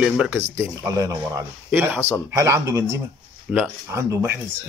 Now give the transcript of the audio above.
للمركز الثاني. الله ينور عليك. إيه اللي حصل؟ هل عنده بنزيما؟ لا. عنده محرز؟